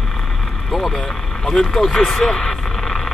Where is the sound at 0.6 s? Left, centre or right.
Centre.